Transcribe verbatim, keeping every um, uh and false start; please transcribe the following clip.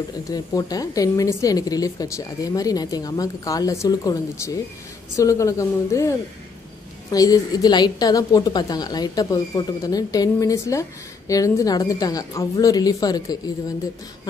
போட்டேன். டென் மினிட்ஸில் எனக்கு ரிலீஃப் கிடச்சி. அதே மாதிரி நேற்று எங்கள் அம்மாவுக்கு காலில் சுளுக்கு விழுந்துச்சு. சுளுக்கு விழுக்கும் போது இது இது லைட்டாக தான் போட்டு பார்த்தாங்க. லைட்டாக போ போட்டு பார்த்தாங்க. டென் மினிட்ஸில் எழுந்து நடந்துட்டாங்க. அவ்வளோ ரிலீஃபாக இருக்குது இது வந்து.